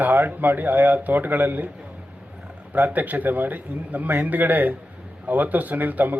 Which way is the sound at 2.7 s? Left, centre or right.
Right.